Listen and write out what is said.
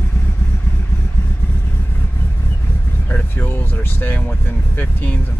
Are the fuels that are staying within 15s and